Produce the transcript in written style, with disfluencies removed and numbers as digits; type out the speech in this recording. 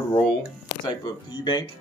Roll type of piggy bank.